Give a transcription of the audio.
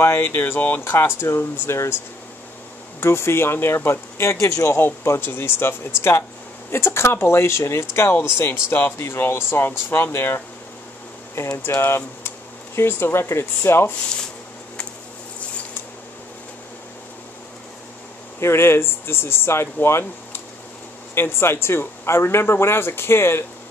White, there's all in costumes, there's Goofy on there, but it gives you a whole bunch of these stuff. It's a compilation. It's got all the same stuff. These are all the songs from there. And here's the record itself. Here it is. This is side one and side two. I remember when I was a kid,